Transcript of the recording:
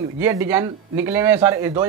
ये डिजाइन निकले हुए हैं सर।